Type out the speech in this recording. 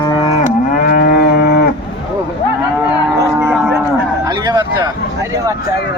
আলিয়া বাচ্চা।